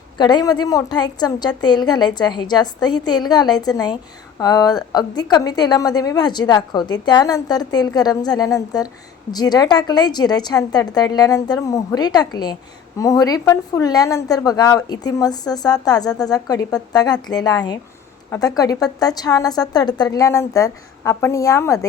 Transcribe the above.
कढईमध्ये मोठा एक चमचा तेल घालायचं आहे, जास्तही तेल घालायचं नाही, अगदी कमी तेलामध्ये मी भाजी दाखवते. त्यानंतर तेल गरम झाल्यानंतर जिरं टाकलं आहे. जिरं छान तडतडल्यानंतर मोहरी टाकली आहे. मोहरी पण फुलल्यानंतर बघा इथे मस्त असा ताजा ताजा कढीपत्ता घातलेला आहे. आता कढीपत्ता छान असा तडतडल्यानंतर आपण यामध्ये